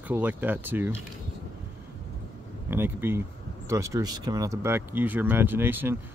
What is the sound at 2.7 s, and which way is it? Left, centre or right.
Speech, centre.